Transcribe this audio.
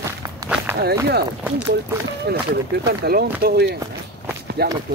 Ah, he llevado un golpe, bueno, se rompió el pantalón, todo bien, ¿no? Ya me